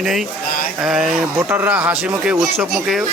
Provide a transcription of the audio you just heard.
নেই। ভোটাররা হাসি মুখে, উৎসব মুখে।